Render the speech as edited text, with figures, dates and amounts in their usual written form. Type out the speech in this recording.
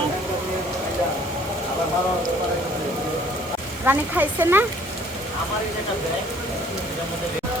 রানী খাইছে না? আমার এটা।